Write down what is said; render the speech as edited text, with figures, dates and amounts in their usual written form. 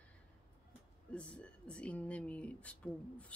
Z innymi.